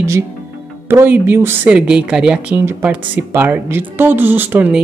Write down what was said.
Proibiu Sergei Karyakin de participar de todos os torneios.